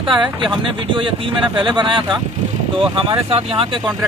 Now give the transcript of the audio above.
है कि हमने वीडियो ये 3 महीने पहले बनाया था, तो हमारे साथ यहाँ के कॉन्ट्रैक्टर।